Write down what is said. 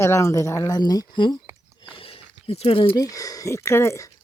ఎలా ఉండే రాళ్ళన్నీ. ఇది చూడండి, ఇక్కడే.